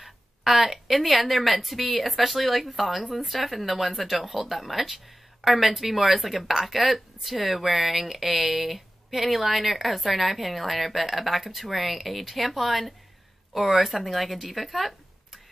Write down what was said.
In the end, they're meant to be, especially like the thongs and stuff, and the ones that don't hold that much, are meant to be more as like a backup to wearing a panty liner, oh sorry, not a panty liner, but a backup to wearing a tampon or something like a Diva Cup.